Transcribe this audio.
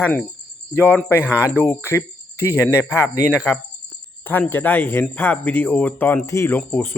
ท่านย้อนไปหาดูคลิปที่เห็นในภาพนี้นะครับ ท่านจะได้เห็นภาพวิดีโอตอนที่หลวงปู่ส